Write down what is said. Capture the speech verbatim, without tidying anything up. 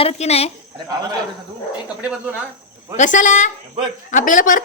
की नाही? अरे पाऊस करतोस ना तू? ए, कपडे बदलू ना. कशाला? आपल्याला परत.